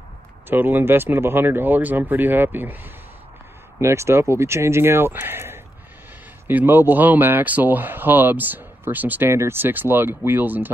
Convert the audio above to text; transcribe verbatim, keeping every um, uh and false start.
Total investment of a hundred dollars, I'm pretty happy. Next up, we'll be changing out these mobile home axle hubs for some standard six lug wheels and tires.